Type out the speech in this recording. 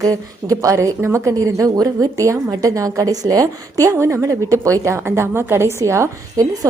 இங்கே பாரு, நமக்கு இருந்த உறவு தியா மட்டும்தான். கடைசியில் தியாவும் நம்மளை விட்டு போயிட்டான். அந்த அம்மா கடைசியாக என்ன